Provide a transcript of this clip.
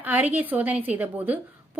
அருகே சோதனை செய்தபோது.